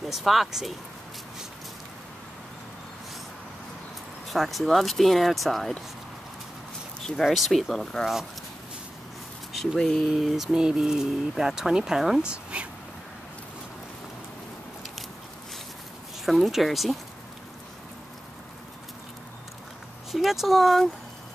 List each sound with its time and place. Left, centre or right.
0.1 s speech: centre
4.3 s speech: centre
7.1 s speech: centre
9.5 s speech: centre
10.0 s speech: centre
12.3 s speech: centre
16.3 s speech: centre
20.1 s speech: centre